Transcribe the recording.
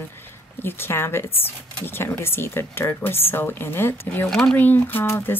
You can, but you can't really see the dirt or so in it. If you're wondering how this